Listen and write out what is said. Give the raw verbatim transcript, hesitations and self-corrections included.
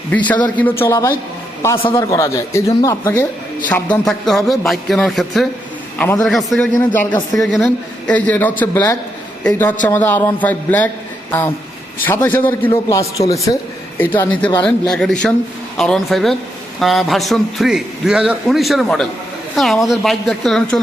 বিশ হাজার কিলো চলা বাইক পাঁচ হাজার করা যায়। এই জন্য আপনাকে সাবধান থাকতে হবে বাইক কেনার ক্ষেত্রে। আমাদের কাছ থেকে কিনেন, যার কাছ থেকে কেনেন। এই যে এটা হচ্ছে ব্ল্যাক, এইটা হচ্ছে আমাদের আর one five black, সাতাইশ হাজার কিলো প্লাস চলেছে। এটা নিতে পারেন, ব্ল্যাক এডিশন আর ওয়ান ফাইভের ভার্সন থ্রি, দুই হাজার উনিশের মডেল। হ্যাঁ, আমাদের বাইক দেখতে চলে।